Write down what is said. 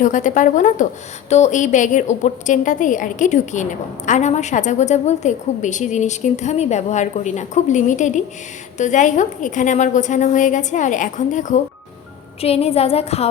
ঢোকাতে পারবো না, তো তো এই ব্যাগের ওপর চেনটাতেই আর কি ঢুকিয়ে নেব। আর আমার সাজা গোজা বলতে খুব বেশি জিনিস কিন্তু আমি ব্যবহার করি না, খুব লিমিটেডই। তো যাই হোক, এখানে আমার গোছানো হয়ে গেছে। আর এখন দেখো ট্রেনে যা যা খাওয়া।